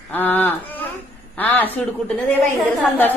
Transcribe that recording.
ആ ചുടുക്കുട്ടിന് ഭയങ്കര സന്തോഷം.